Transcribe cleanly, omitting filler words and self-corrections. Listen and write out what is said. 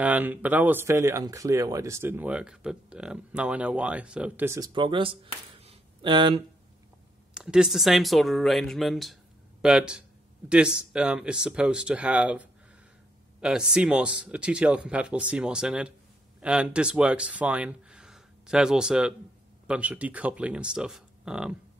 But I was fairly unclear why this didn't work, but now I know why. So this is progress. And this is the same sort of arrangement, but this is supposed to have a CMOS, a TTL compatible CMOS in it, and this works fine. It has also a bunch of decoupling and stuff.